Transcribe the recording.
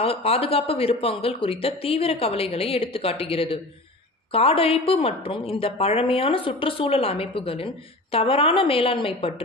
பாதுகாப்பு விருப்பங்கள் குறித்த தீவிர கவலைகளை எடுத்துக்காட்டுகிறது. காடழிப்பு மற்றும் இந்த பழமையான சுற்றுச்சூழல் அமைப்புகளின் தவறான மேலாண்மை பற்றி.